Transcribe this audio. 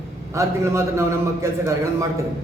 6 ತಿಂಗಳು ಮಾತ್ರ ನಾವು ನಮ್ಮ ಕೆಲಸ ಕಾರ್ಯಗಳನ್ನು ಮಾಡ್ತೇವೆ.